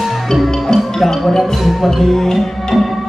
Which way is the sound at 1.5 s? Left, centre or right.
Centre.